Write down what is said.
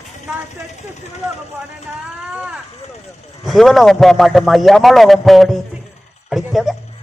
நான் செத்து சிவலோகம் போனேனா? சிவலோகம் போக மாட்டோமா, யமலோகம் போடி. அடிக்க.